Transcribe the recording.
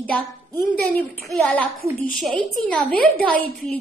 და იმდენი ბრჭყვიალა ქუდი შეიძინა, ვერ დაითვლი.